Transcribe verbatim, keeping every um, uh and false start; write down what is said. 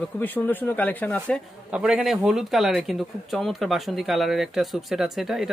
খুবই সুন্দর সুন্দর কালেকশন আছে। তারপরে এখানে হলুদ কালারের কিন্তু খুব চমৎকার বাসন্তী কালারের একটা স্যুপ সেট আছে। এটা এটা।